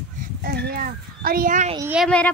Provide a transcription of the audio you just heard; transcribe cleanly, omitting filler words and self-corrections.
और यहाँ ये मेरा।